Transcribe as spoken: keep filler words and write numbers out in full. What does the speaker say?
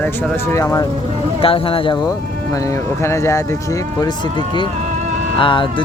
সরাসরি আমার কারখানা যাব, মানে ওখানে যায় দেখি পরিস্থিতি কি। আর।